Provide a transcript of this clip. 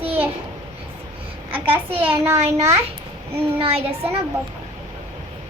81 9 9 9 10 90।